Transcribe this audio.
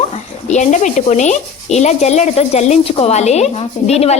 ఎండబెట్టుకుని ఇలా జల్లెడతో జల్లించుకోవాలి. దీనివల్ల.